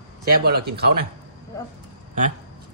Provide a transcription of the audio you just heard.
แซ่บบ่เรากินเขานะ ฮะ